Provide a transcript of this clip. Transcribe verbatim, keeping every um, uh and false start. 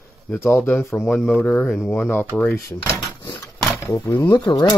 And it's all done from one motor and one operation. Well, if we look around